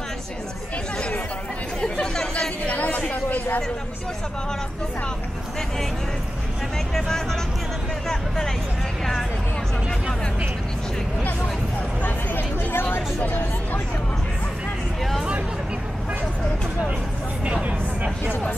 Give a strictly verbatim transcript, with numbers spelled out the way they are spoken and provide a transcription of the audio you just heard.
Gyorsabban haladtok, ha nem egy, nem egyre vár valaki, hanem be, be, bele is gyorsabban haladtok.